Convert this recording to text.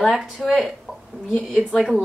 Lilac to it. It's like a